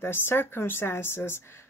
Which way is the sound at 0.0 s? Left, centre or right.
Left.